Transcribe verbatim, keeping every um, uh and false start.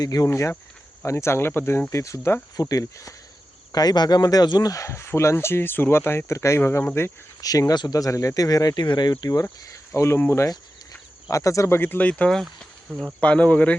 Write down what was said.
घेऊन घ्या आणि चांगल्या पद्धतीने ते सुद्धा फुटेल. काही भागामध्ये अजून फुलांची सुरुवात आहे, तर काही भागामध्ये शेंगासुद्धा झालेल्या आहे. ते व्हेरायटी व्हेरायटीवर अवलंबून आहे. आता जर बघितलं इथं पानं वगैरे.